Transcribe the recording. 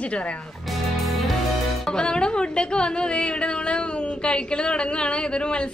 പറയാം. അപ്പൊ നമ്മുടെ ഫുഡൊക്കെ വന്നു. ഇവിടെ നമ്മള് കഴിക്കൽ തുടങ്ങുകയാണ്. ഇതൊരു